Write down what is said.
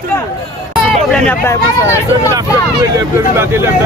Pwoblèm y ap bay konsa. Yo vin ap fè pou elèv, yo vin bat elèv.